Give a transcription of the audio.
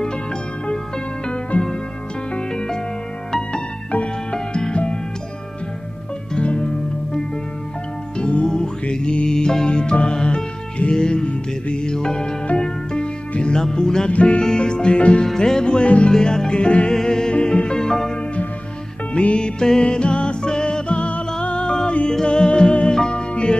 Jujeñita, quien te vio en la puna triste te vuelve a querer. Mi pena se va al aire.